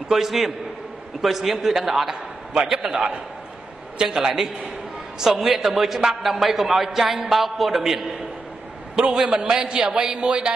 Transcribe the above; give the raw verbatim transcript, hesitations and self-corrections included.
អង្គុយស្ងៀម អង្គុយស្ងៀមគឺដឹងតែអត់ បើយឹបដឹងតែអត់។ អញ្ចឹងកន្លែងនេះសូមងាកទៅមើលច្បាប់ ដើម្បីកុំឲ្យចាញ់បោកព័ត៌មាន ព្រោះវាមិនមែនជាអ្វីមួយដែល